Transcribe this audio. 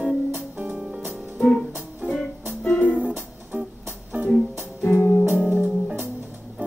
(no speech)